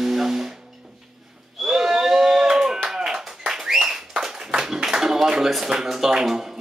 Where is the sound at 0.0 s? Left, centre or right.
Centre.